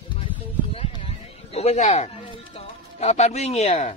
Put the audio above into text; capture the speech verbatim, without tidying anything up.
Oh, wis ah. Kapan wingi ya?